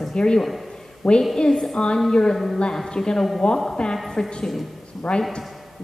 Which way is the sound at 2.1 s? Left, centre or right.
Centre.